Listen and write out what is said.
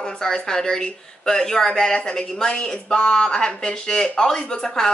I'm sorry, it's kind of dirty, but You Are a Badass at Making Money. It's bomb. I haven't finished it. All these books I've kind of